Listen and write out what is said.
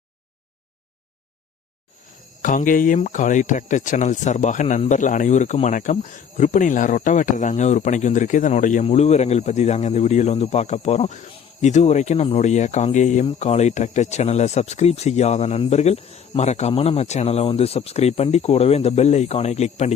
காங்கேயம் காலை tractor channel சார்பாக நண்பர்கள் அனைவருக்கும் வணக்கம். விற்பனையில் ரொட்டவேட்டர் தாங்க விற்பனைக்கு வந்திருக்கு. இதனுடைய முழு விவரங்கள் பற்றி தாங்க இந்த வீடியோவில் வந்து பார்க்க போகிறோம். இது வரைக்கும் நம்மளுடைய காங்கேயம் காலை டிராக்டர் சேனலை சப்ஸ்கிரைப் செய்யாத நண்பர்கள் மறக்காமல் நம்ம சேனலை வந்து சப்ஸ்கிரைப் பண்ணி கூடவே இந்த பெல் ஐக்கானை கிளிக் பண்ணி.